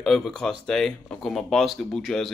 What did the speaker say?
Overcast day. I've got my basketball jersey.